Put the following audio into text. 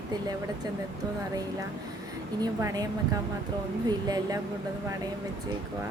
എവിടെ ചെന്നെത്തുമെന്ന് അറിയില്ല. ഇനിയും പണയം വെക്കാൻ മാത്രം ഒന്നുമില്ല, എല്ലാം കൊണ്ടുവന്ന് പണയം വെച്ചേക്കുവാ.